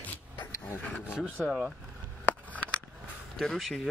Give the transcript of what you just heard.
Čusel. Tě ruší, že?